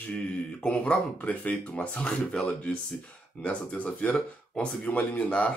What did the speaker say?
Como o próprio prefeito Marcelo Crivella disse nessa terça-feira, conseguiu uma liminar.